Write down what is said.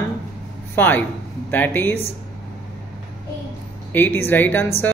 5, that is 8 is right answer.